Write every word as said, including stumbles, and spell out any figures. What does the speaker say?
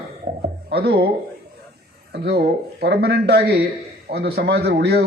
ಅದು ಒಂದು ಪರ್ಮನೆಂಟಾಗಿ ಒಂದು ಸಮಾಜದಲ್ಲಿ ಉಳಿಯೋ.